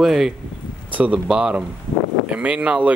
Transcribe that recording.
Way to the bottom. It may not look